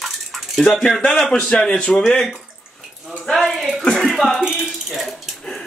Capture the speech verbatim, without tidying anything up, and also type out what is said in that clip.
I zapierdala po ścianie, człowieku! No zaje kurwa piście!